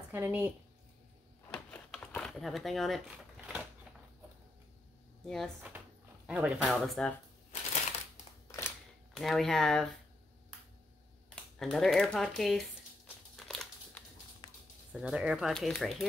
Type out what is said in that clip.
That's kind of neat. It have a thing on it. Yes. I hope I can find all this stuff. Now we have another AirPod case. It's another AirPod case right here.